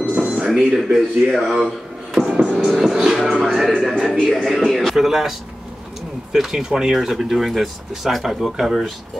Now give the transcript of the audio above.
I need a bitch, yeah, ho. Shout out my editor, Envy, alien. For the last 15, 20 years, I've been doing the sci-fi book covers.